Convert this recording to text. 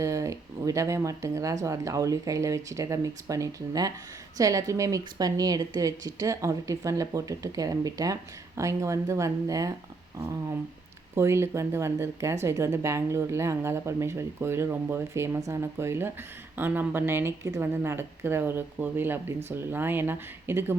விடவே மாட்டேங்கிறா. ஸோ அதில் அவளையும் கையில் வச்சுட்டே தான் மிக்ஸ் பண்ணிகிட்டு இருந்தேன். ஸோ எல்லாத்தையுமே மிக்ஸ் பண்ணி எடுத்து வச்சுட்டு அவள் டிஃபனில் போட்டுட்டு கிளம்பிட்டேன். இங்கே வந்து வந்தேன், கோயிலுக்கு வந்து வந்திருக்கேன். ஸோ இது வந்து பெங்களூரில் அங்காள பரமேஸ்வரி கோயில், ரொம்பவே ஃபேமஸான கோயில். நம்ம நினைக்கிறது வந்து நடக்கிற ஒரு கோவில் அப்படின்னு சொல்லலாம். ஏன்னா இதுக்கு